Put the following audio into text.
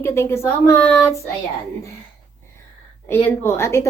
Thank you so much. Ayan. Ayan po. At ito